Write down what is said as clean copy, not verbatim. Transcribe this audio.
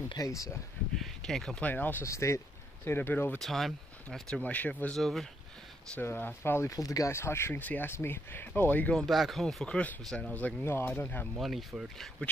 Paid, so can't complain. I also stayed a bit over time after my shift was over. So I finally pulled the guy's heartstrings. He asked me, "Oh, are you going back home for Christmas?" And I was like, "No, I don't have money for it." Which